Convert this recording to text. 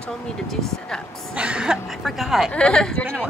Told me to do sit-ups. I forgot. It's been a while.